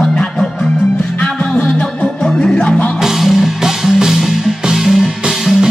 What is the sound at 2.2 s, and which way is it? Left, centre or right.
Music, centre.